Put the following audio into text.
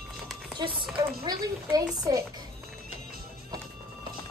Just a really basic.